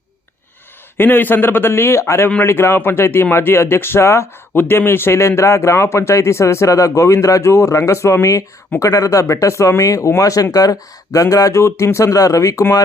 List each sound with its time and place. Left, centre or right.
0.9 s speech: left
4.5 s a man's voice: left